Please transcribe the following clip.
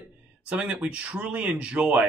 Something that we truly enjoy.